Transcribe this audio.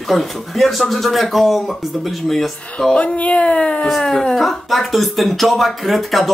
W końcu. Pierwszą rzeczą, jaką zdobyliśmy, jest to... O nie! To jest kredka? Tak, to jest tęczowa kredka do